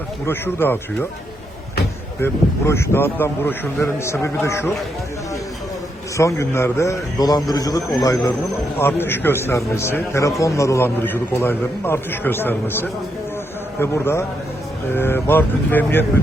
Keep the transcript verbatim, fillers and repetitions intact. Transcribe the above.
Broşür dağıtıyor. Ve broş, dağıtılan broşürlerin sebebi de şu. Son günlerde dolandırıcılık olaylarının artış göstermesi, telefonla dolandırıcılık olaylarının artış göstermesi ve burada e, Bartın İl Emniyet Müdürlüğü